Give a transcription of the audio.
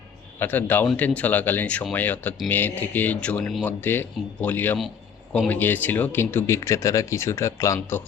অর্থাৎ down trend চলাকালীন সময়ে, অর্থাৎ মে থেকে জুনের মধ্যে ভলিউম কমে গিয়েছিল, কিন্তু বিক্রেতারা কিছুটা ক্লান্ত।